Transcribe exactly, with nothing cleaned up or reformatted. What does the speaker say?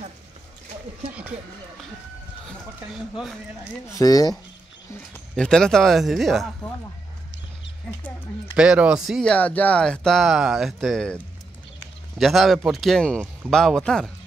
Sí. ¿Y usted no estaba decidida? Pero sí, ya, ya está, este, ya sabe por quién va a votar.